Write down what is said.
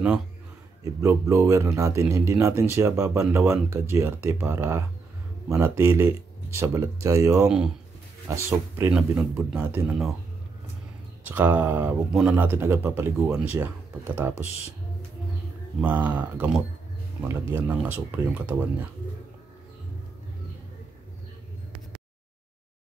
No? I-blow blower na natin. Hindi natin siya babanlawan ka GRT para manatili sa balat niya yung asupre na binudbud natin, ano. Tsaka wag muna natin agad papaliguan siya pagkatapos magamot, malagyan ng asupre yung katawan niya.